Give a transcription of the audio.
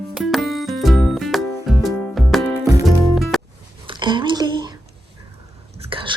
Емілі, скажи.